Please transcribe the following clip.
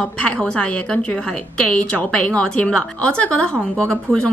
我 pack 好晒嘢，跟住係寄咗俾我添啦。我真係覺得韓國嘅配送。